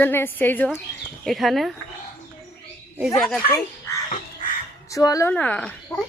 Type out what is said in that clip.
এসছে এই যে এখানে, এই জায়গাতে। চলো না।